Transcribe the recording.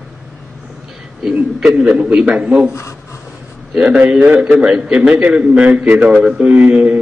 Thì kinh về một vị bàng môn. Thì ở đây đó, cái mấy cái kỳ rồi mà tôi.